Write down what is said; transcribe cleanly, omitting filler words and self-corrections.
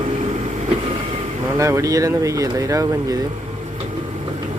மழை விடியிலேருந்து பெய்யல, இரவு பெஞ்சுது.